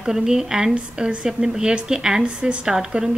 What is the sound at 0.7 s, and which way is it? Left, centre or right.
Speech, right.